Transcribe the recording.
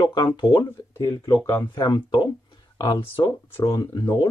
Klockan 12 till klockan 15, alltså från 0.